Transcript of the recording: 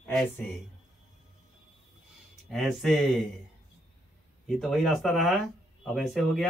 ऐसे ऐसे, ये तो वही रास्ता रहा, अब ऐसे हो गया।